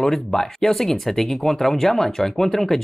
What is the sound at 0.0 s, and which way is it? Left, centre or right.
Speech, centre.